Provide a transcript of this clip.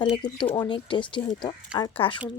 তাহলে কিন্তু অনেক টেস্টি হতো। আর কাসুন।